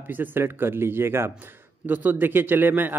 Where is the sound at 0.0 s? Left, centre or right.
Right.